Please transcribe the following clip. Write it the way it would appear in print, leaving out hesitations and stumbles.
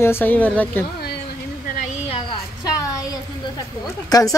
Ahí, ¿verdad que? No, imagínate estar ahí agachada ahí haciendo esa cosa.